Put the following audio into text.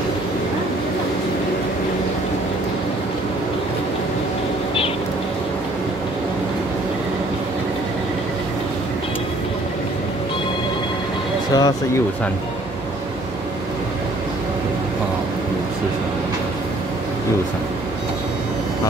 车号是153，543，153。好。